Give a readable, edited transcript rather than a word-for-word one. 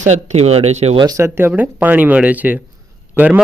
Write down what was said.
વરસાદથી મળે છે. વરસાદથી આપણે પાણી મળે છે. ઘરમાં.